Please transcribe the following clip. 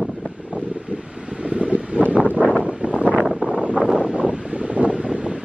(no speech)